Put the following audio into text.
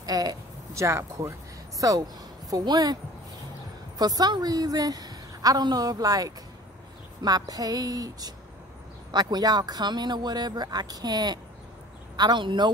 At Jobcorps. So, for one, for some reason, I don't know if like my page, like when y'all come in or whatever, I don't know